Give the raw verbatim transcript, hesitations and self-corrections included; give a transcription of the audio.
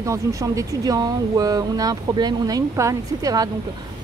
Dans une chambre d'étudiant où euh, on a un problème, on a une panne, et cetera. Donc